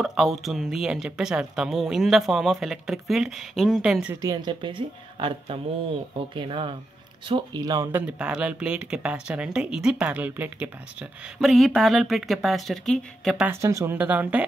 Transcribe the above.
అవుతుంది అని చెప్పేసి అర్థము. In the form of electric field intensity అని చెప్పేసి అర్థము. ఓకేనా? సో ఇలా ఉంటుంది parallel plate capacitor అంటే. ఇది parallel plate capacitor. మరి ఈ ప్యారలల్ ప్లేట్ కెపాసిటర్కి కెపాసిటెన్స్ ఉండదా అంటే?